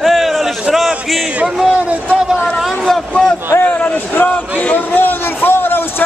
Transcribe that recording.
اقرا الاشتراكي. قانون الطبقة العاملة في مصر. اقرا الاشتراكي. قانون الفقراء.